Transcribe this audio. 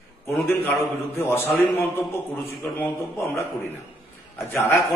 কোনোদিন কারোর বিরুদ্ধে অশালীন মন্তব্য, কুরুচিকর মন্তব্য আমরা করি না। আর যারা